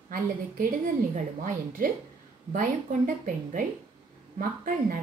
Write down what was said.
அல்லது கெடுதல் நிகழுமா என்று பயம் கொண்ட பெண்கள் மக்கள்.